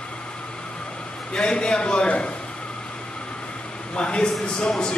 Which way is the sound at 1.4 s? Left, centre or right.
Left.